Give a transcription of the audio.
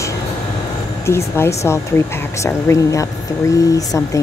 These Lysol 3-packs are ringing up 3 something.